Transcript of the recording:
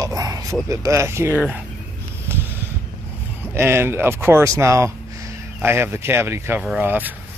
Flip it back here. And of course now I have the cavity cover off.